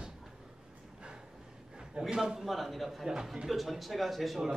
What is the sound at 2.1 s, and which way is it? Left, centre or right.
Speech, centre.